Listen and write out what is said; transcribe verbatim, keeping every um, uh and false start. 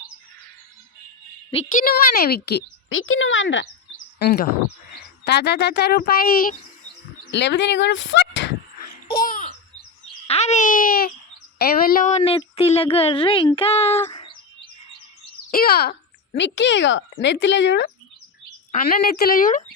విక్కీ నువ్వానే, విక్కీ విక్కీ నువ్వనరా. ఇంకో తాత తాత రూపాయి లేకపోతే నీకు ఫట్. అరే ఎవలో నెత్తిల గొర్రె ఇంకా. ఇగో మిక్కీ, ఇగో నెత్తిలో చూడు, అన్న నెత్తిలో చూడు.